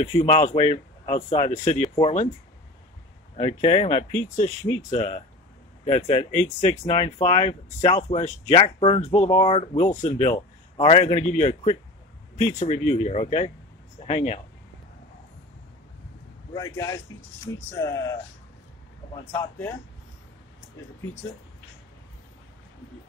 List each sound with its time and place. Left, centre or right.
0.0 s speech: left
3.3 s speech: left
16.5 s speech: centre